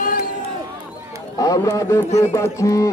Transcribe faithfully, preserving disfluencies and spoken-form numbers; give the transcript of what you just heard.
আমরা দেখতে পাচ্ছি।